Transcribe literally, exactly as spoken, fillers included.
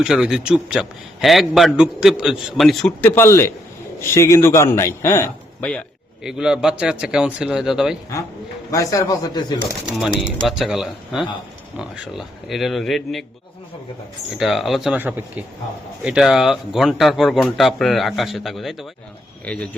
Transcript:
বসে রয়েছে চুপচাপ। হ্যাঁ, একবার ঢুকতে মানে ছুটতে পারলে সে কিন্তু আর নাই। হ্যাঁ ভাইয়া, এগুলার বাচ্চা কাচ্চা কেমন ছিল হয় দাদা ভাই? হ্যাঁ ভাই, চার পাঁচ ছিল। মানে বাচ্চা কালা। হ্যাঁ, মাশাআল্লাহ। এটা হলো রেড নেক। এটা আলোচনা সাপেক্ষে। এটা ঘন্টার পর ঘন্টা আপনার আকাশে থাকবে, তাই তো ভাই? এই যে।